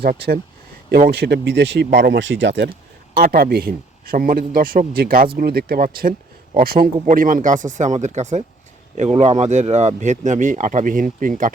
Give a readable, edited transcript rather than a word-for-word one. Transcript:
যাচ্ছেন এবং সেটা বিদেশি 12 মাসি জাতের আটাবিহীন। সম্মানিত দর্শক, যে গাছগুলো দেখতে পাচ্ছেন অসংখ্য পরিমাণ গাছ আছে আমাদের কাছে। এগুলো আমাদের ভিয়েতনামি আটাবিহীন পিঙ্ক।